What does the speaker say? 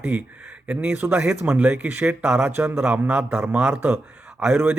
यांनी सुद्धा हेच म्हणलं आहे की शेठ ताराचंद रामनाथ धर्मार्थ आयुर्वेदिक.